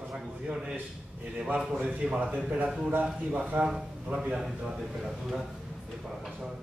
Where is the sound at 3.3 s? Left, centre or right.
Right.